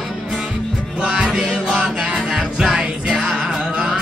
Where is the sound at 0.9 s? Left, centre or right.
Centre.